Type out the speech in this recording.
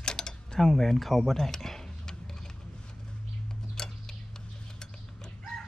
ทางแหวนเข้าบ่ได้